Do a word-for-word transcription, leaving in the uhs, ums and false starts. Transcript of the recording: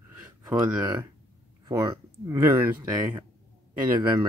for the for Veterans Day in November.